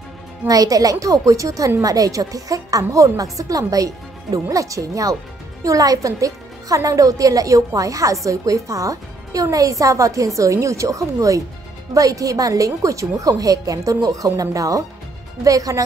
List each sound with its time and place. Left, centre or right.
0.5 s a woman's voice: right